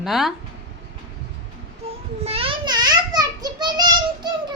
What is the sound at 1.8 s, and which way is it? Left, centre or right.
Child singing, right.